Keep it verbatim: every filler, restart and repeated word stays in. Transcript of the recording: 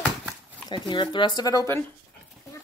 Okay, can you rip the rest of it open? Yeah.